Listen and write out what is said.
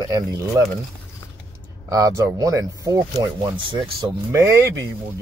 And 11. Odds are 1 in 4.16, so maybe we'll